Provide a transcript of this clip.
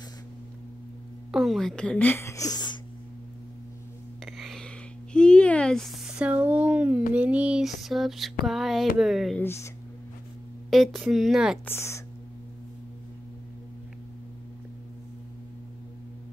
Oh my goodness. He has so many subscribers. It's nuts.